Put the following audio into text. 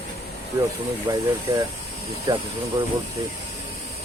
প্রিয় শ্রমিক ভাইদেরকে দৃষ্টি আকর্ষণ করে বলছি।